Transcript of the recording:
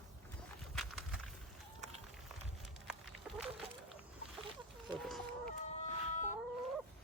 Okay.